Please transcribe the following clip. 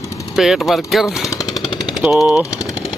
पेट भरकर। तो।